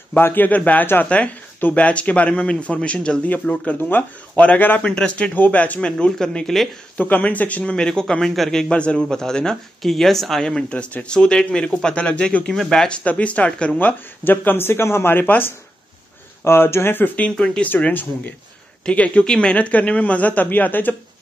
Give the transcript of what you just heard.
बाकी अगर बैच आता है तो बैच के बारे में मैं इन्फॉर्मेशन जल्दी अपलोड कर दूंगा। और अगर आप इंटरेस्टेड हो बैच में एनरोल करने के लिए तो कमेंट सेक्शन में मेरे को कमेंट करके एक बार जरूर बता देना कि yes I am interested, so that मेरे को पता लग जाए, क्योंकि मैं बैच तभी स्टार्ट करूंगा जब कम से कम हमारे पास जो है 15-20 स्टूडेंट्स होंगे, ठीक है। क्योंकि मेहनत करने में मजा तभी आता है जब